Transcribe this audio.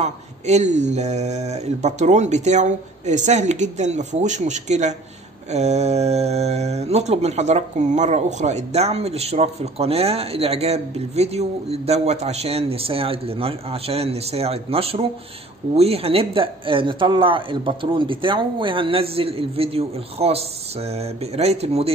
الباترون بتاعه سهل جدا، ما فيهوش مشكلة. نطلب من حضراتكم مرة أخرى الدعم، الاشتراك في القناة، الإعجاب بالفيديو دوت عشان نساعد نشره. وهنبدأ نطلع الباترون بتاعه وهننزل الفيديو الخاص بقراية الموديل.